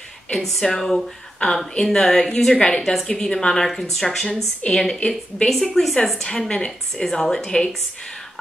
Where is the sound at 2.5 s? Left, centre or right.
Left; by 4.4 s centre.